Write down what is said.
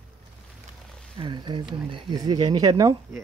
Alright, that is in there. You see any head now? Yeah.